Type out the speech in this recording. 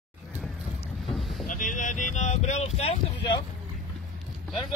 Dat is die bril op sterkte of zo? Waarom?